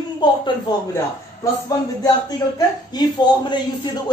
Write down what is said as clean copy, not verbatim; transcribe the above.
Important formula. Plus 1 വിദ്യാർത്ഥികൾക്ക് ഈ formula use ചെയ്ത്.